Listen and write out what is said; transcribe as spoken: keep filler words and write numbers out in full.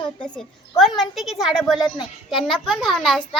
होत असेल. कोण म्हणते की झाडं बोलत नाही? त्यांना पण भावना असतात.